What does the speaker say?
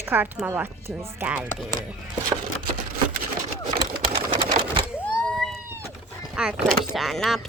Çıkartma vaktimiz geldi. Arkadaşlar, ne